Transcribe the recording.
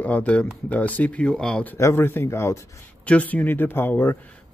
the CPU out, everything out. Just you need the power.